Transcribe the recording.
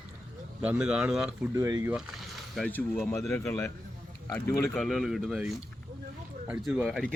വന്ന് കാണുക, ഫുഡ് കഴിക്കുക, കഴിച്ചു പോവുക. മധുരക്കള്ള അടിപൊളി കള്ളുകൾ കിട്ടുന്നതായിരിക്കും. അടിച്ചു.